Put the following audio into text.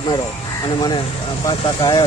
માર્યો અને મને 5 ટકા આવ્યા.